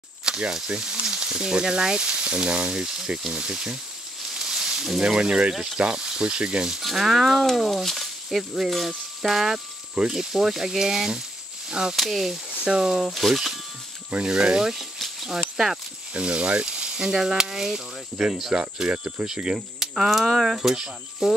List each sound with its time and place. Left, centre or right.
0.2 s speech: centre
2.8 s speech: centre
4.3 s frying: centre
5.1 s speech: centre
6.8 s speech: centre
11.9 s speech: centre
12.4 s speech: right; by 13.6 s centre
14.2 s speech: right
16.1 s speech: right; by 18.5 s centre
18.5 s speech: right
19.9 s speech: centre